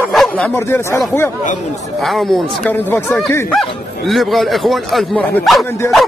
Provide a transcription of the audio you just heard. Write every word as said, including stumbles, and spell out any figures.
العمر ديالها شحال أخويا؟ عام ونص. عام ونص. carnet vaccin كاين. اللي بغى الاخوان الف مرحبا. الثمن ديالها.